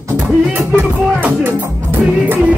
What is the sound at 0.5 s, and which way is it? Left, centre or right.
Music, right.